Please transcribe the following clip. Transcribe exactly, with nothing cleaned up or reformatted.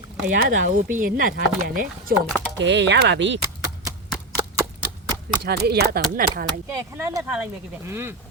အရသာကိုပြီးရင်နှပ်ထားပြီးရတယ်ကြော်မယ်ကဲရပါပြီဒီချာလေးအရသာကိုနှပ်ထားလိုက်ကဲခဏနှပ်ထားလိုက်မယ်ကြပဲ။ อืม။